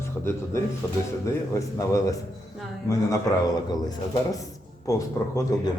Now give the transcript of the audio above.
Сходи туди, сходи сюди, ось на Велес мене направила колись. А зараз повз проходив, думаю.